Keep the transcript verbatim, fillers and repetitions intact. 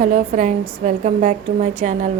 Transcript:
Hello friends, welcome back to my channel.